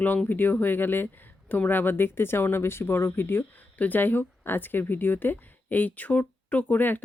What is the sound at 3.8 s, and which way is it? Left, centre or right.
Speech, left.